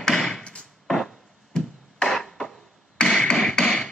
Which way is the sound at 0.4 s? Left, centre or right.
Centre.